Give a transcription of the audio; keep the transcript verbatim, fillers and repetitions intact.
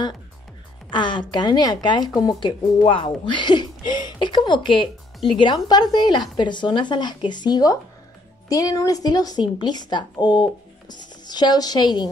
A Akane acá es como que wow. Es como que gran parte de las personas a las que sigo tienen un estilo simplista o cel shading.